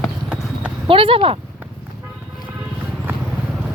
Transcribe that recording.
পড়ে যাবা।